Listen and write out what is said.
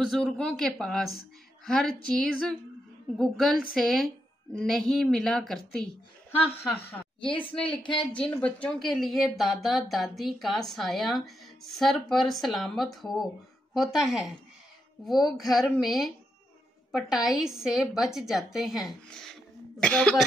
बुज़ुर्गों के पास हर चीज़ गूगल से नहीं मिला करती। हाँ हाँ हाँ। ये इसने लिखा है, जिन बच्चों के लिए दादा दादी का साया सर पर सलामत होता है, वो घर में पिटाई से बच जाते हैं।